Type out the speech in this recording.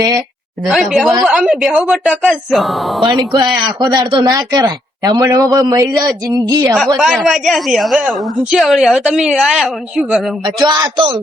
અમે બેહો પર ટક જ છો. પણ કોઈ આખો દાડ તો ના કરાય, એમાં ને એમાં પછી મરી જાવ જિંદગી એમાં. 12 વાગ્યા છે, હવે ઊંઘશે વળી. હવે તમે આયા હો ને શું કરો? ચો આ તો.